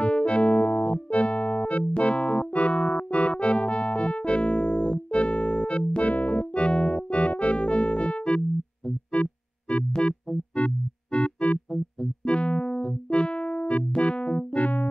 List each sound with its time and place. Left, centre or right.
0.0 s keyboard: left
6.0 s keyboard: left
9.1 s music: left
12.3 s keyboard: left
14.5 s keyboard: left